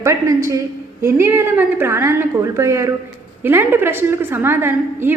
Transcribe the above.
ఎప్పటి నుంచి ఎన్ని వేల మంది ప్రాణాలను కోల్పోయారు? ఇలాంటి ప్రశ్నలకు సమాధానం ఈ